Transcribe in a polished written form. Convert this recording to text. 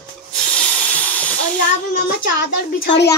और यहाँ पे मामा चादर बिछा। और।